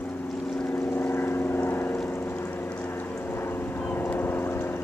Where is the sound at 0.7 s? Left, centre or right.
Left.